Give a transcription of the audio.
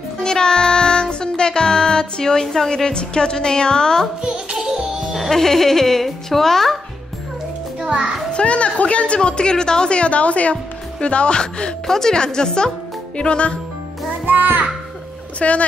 언니랑 순대가 지호 인성이를 지켜주네요. 좋아? 좋아. 소연아, 거기 앉으면 어떻게? 일로 나오세요. 나오세요. 일로 나와. 퍼즐에 앉았어? 일어나. 일어나. 소연아.